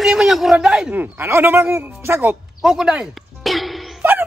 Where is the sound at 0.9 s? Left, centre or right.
Right.